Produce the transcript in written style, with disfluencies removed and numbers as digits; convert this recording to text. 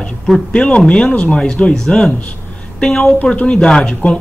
por pelo menos mais 2 anos, tem a oportunidade, com